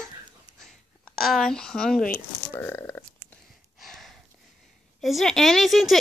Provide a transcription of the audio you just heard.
I'm hungry. Is there anything to